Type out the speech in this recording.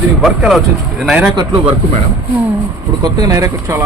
దీనికి వర్క్ ఎలా వచ్చింది? ఇది నైరా కట్ లో వర్క్ మేడం. ఇప్పుడు కొత్తగా నైరా కట్ చాలా.